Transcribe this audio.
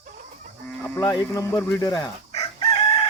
आपला एक number breeder आहे हा.